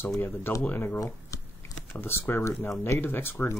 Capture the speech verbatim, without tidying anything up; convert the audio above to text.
So we have the double integral of the square root now negative x squared.